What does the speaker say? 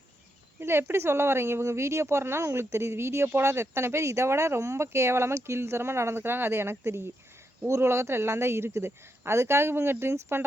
இல்லை எப்படி சொல்ல வரீங்க? இவங்க வீடியோ போடுறனால உங்களுக்கு தெரியுது. வீடியோ போடாத எத்தனை பேர் இதை விட ரொம்ப கேவலமாக கீழ்த்தரமாக நடந்துக்கிறாங்க, அது எனக்கு தெரியும். ஊர் உலகத்தில் எல்லாம் தான் இருக்குது. அதுக்காக இவங்க ட்ரிங்க்ஸ் பண்ணுற.